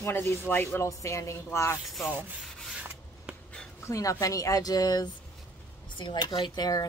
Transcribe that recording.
One of these light little sanding blocks, so clean up any edges. See, like right there.